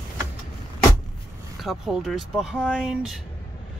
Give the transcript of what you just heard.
Cup holders behind.